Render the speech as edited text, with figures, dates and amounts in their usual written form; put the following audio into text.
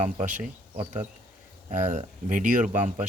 বাম পাশে, অর্থাৎ ভিডিওর বাম পাশে।